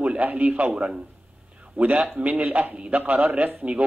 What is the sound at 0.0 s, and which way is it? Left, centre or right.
Speech, right.